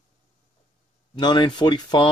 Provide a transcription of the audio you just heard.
1945.